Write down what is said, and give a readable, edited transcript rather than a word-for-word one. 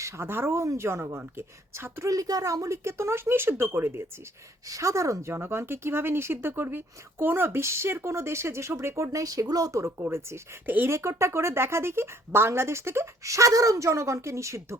সাধারণ জনগণকে, ছাত্রলীগ আর আওয়ামী লীগকে তো নিষিদ্ধ করে দিয়েছিস, সাধারণ জনগণকে কিভাবে নিষিদ্ধ করবি? কোনো বিশ্বের কোনো দেশে যেসব রেকর্ড নাই সেগুলোও তোর করেছিস, তো এই রেকর্ডটা করে দেখা দেখি বাংলাদেশ থেকে সাধারণ জনগণকে নিষিদ্ধ।